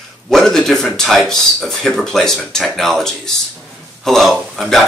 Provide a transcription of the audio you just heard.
What are the different types of hip replacement technologies? Hello, I'm Dr.